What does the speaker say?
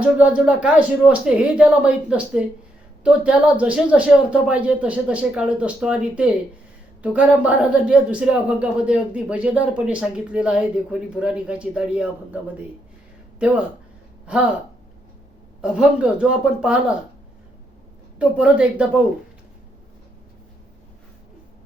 आजूबाजूला काय सुरू असते हे त्याला माहीत नसते. तो त्याला जसे जसे अर्थ पाहिजे तसे तसे काढत असतो. आणि ते तुकाराम महाराजांनी या दुसऱ्या अभंगामध्ये अगदी मजेदारपणे सांगितलेलं आहे, देखोनी पुराणिकाची दाढी या अभंगामध्ये. तेव्हा हा अभंग जो आपण पाहिला तो परत एकदा पाहू.